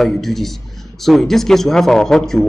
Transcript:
You do this. So in this case, we have our Hotcue.